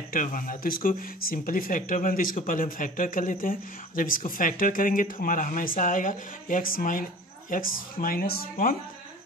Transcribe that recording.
Factor बनना है, तो इसको सिंपली फैक्टर बना, तो इसको पहले हम फैक्टर कर लेते हैं। जब इसको फैक्टर करेंगे तो हमारा हमेशा आएगा x minus 1।